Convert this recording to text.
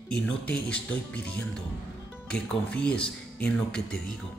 Y no te estoy pidiendo que confíes en lo que te digo.